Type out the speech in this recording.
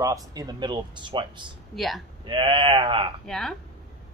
Drops in the middle of the swipes. Yeah. Yeah. Yeah?